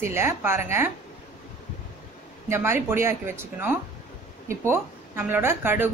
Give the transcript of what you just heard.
பாருங்கள், இந்த மாதிரி பொடியாக்கி வச்சுக்கணும். இப்போது நம்மளோட கடுகு.